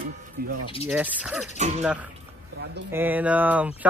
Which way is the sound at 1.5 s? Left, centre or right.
Right.